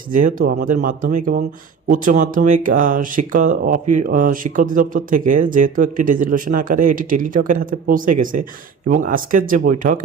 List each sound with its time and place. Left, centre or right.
0.1 s speech: right